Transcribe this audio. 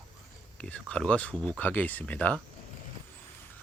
가루가 수북하게 있습니다.